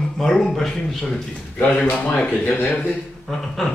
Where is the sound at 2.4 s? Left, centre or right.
Left.